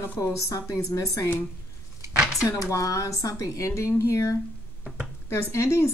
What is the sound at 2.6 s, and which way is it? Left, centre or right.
A woman's voice, left.